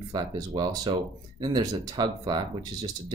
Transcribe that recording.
Flap as well. So then there's a tug flap, which is just a